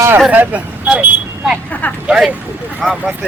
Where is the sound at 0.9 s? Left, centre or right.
Centre.